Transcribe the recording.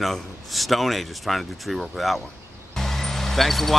Stone Ages trying to do tree work with that one. Thanks for watching.